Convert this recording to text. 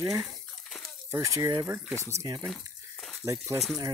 First year ever, Christmas camping. Lake Pleasant,